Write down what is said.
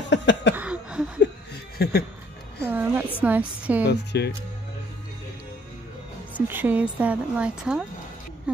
Oh, that's nice too. That's cute. Some trees there that light up.